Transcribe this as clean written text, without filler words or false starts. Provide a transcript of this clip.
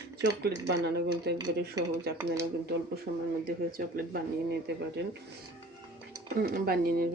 Chocolate বানানো কিন্তু একবারে সহজ, আপনারাও কিন্তু অল্প সময়ের মধ্যে চকলেট বানিয়ে নিতে পারেন। বানিয়ে।